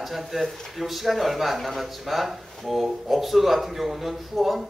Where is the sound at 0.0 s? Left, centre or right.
Centre.